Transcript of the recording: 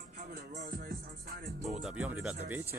Мы вот добьем, ребята, бейте.